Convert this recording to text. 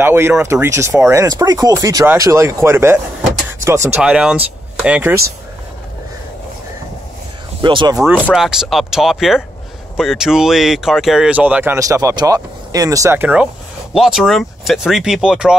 That way you don't have to reach as far in. It's a pretty cool feature. I actually like it quite a bit. It's got some tie downs, anchors. We also have roof racks up top here. Put your Thule, car carriers, all that kind of stuff up top. In the second row. Lots of room, fit three people across.